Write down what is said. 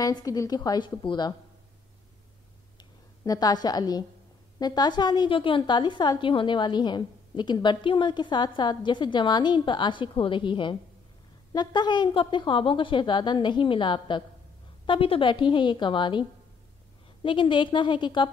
Fans की दिल की ख्वाहिश को पूरा। नताशा अली। नताशा अली जो कि 39 साल की होने वाली हैं, लेकिन बढ़ती उम्र के साथ साथ जैसे जवानी इन पर आशिक हो रही है। लगता है इनको अपने ख्वाबों का शहजादा नहीं मिला अब तक, तभी तो बैठी हैं ये कंवारी। लेकिन देखना है कि कब।